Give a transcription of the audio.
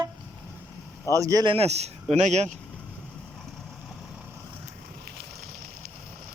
Az gel Enes. Öne gel.